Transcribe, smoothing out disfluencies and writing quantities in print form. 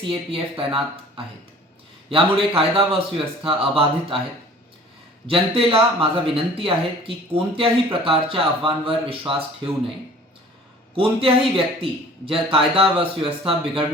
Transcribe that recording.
CAPF तैनात आहेत. यामुळे कायदा व सुव्यवस्था अबाधित आहेत. जनतेला माझा विनंती आहे की कोणत्याही प्रकारच्या अफवांवर विश्वास ठेवू नये. कोणत्याही व्यक्ती ज्या कायदा व सुव्यवस्था बिघडवण्याचा.